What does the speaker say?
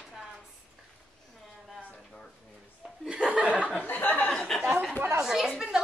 Times. And That dark hair. That was one of them. She's been the